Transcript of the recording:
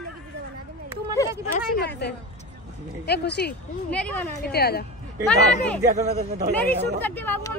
तू मल्ले की बनाएगा ऐसे। ए खुशी मेरी बना दे, आ जा, बना दे, मेरी शूट कर दे बाबू।